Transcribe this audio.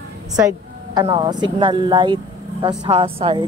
Side, ano, signal light, tas hazard.